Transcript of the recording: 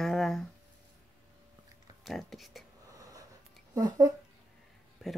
Nada. Está triste. Pero.